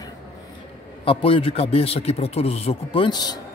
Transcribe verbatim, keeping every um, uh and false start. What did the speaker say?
Apoio de cabeça aqui para todos os ocupantes.